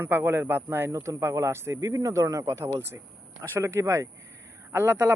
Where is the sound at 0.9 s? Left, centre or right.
Right.